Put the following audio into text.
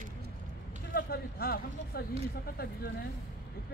신라탑이 다 황복사 이미 석가탑 이전에.